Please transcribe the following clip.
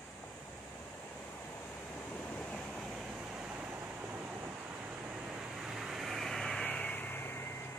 (no speech)